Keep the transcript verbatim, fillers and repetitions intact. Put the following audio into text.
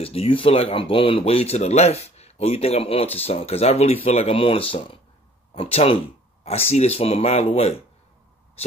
Do you feel like I'm going way to the left, or you think I'm on to something? Because I really feel like I'm on to something. I'm telling you, I see this from a mile away. So.